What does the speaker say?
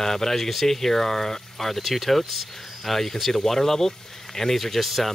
But as you can see, here are the two totes. You can see the water level, and these are just some